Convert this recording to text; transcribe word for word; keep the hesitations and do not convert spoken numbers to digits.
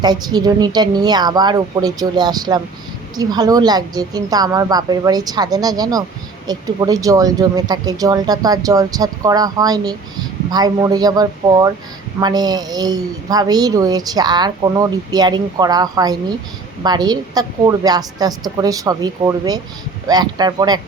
তাই চিরুনিটা নিয়ে আবার উপরে চলে আসলাম। কি ভালো লাগছে, কিন্তু আমার বাপের বাড়ির ছাদে না জানো একটু করে জল জমে থাকে। জলটা তো আর জল ছাদ করা হয়নি, ভাই মরে যাবার পর মানে এইভাবেই রয়েছে, আর কোনো রিপেয়ারিং করা হয়নি বাড়ির। তা করবে আস্তে আস্তে করে সবই করবে, একটার পর এক।